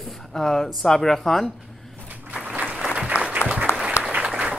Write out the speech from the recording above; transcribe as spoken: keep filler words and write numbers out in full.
Uh, Sabira Khan.